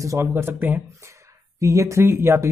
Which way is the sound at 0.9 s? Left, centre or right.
Right.